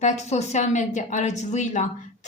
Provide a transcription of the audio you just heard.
Belki sosyal medya aracılığıyla.